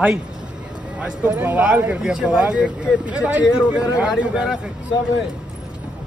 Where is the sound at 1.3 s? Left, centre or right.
Right.